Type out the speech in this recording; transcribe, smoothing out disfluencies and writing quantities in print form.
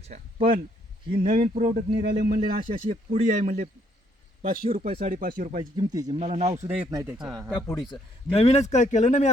पण ही नवीन प्रोडक्ट निघाले म्हणले ना, अशी अशी एक पुडी आहे म्हणले, 500 रुपये 550 रुपयाची किमतीची, मला नाव सुद्धा येत नाही त्याचं. त्या पुडीचं नवीनच काय केलं ना मी.